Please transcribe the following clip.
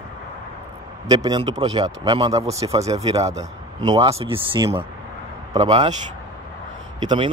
Dependendo do projeto, vai mandar você fazer a virada no aço de cima para baixo e também.